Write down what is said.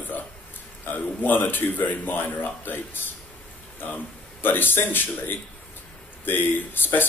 One or two very minor updates. But essentially, the